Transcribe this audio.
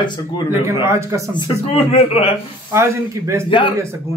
सुकून, लेकिन आज कसम सुकून मिल रहा है। आज इनकी बेइज्जती हो रही है, सुकून।